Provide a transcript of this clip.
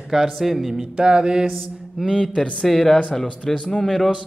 Sacarse ni mitades ni terceras a los tres números.